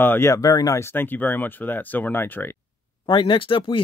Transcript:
Yeah, very nice. Thank you very much for that, silver nitrate. All right, next up we